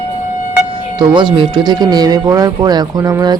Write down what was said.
তো বস, মেট্রো থেকে নেমে পড়ার পর এখন আমরা।